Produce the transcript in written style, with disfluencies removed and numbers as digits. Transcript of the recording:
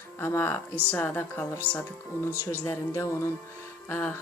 Ama İsa'da kalırsadık, onun sözlerinde, onun.